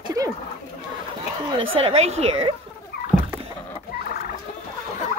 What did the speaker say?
To do. I'm going to set it right here.